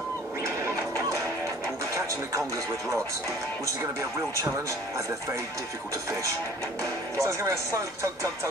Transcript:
We'll be catching the congers with rods, which is going to be a real challenge as they're very difficult to fish. So it's going to be a slow tug, tug, tug.